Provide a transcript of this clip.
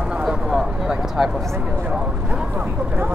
Remember what like type of seal.